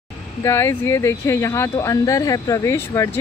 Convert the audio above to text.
Guys ये देखिए, यहाँ तो अंदर है प्रवेश वर्जित।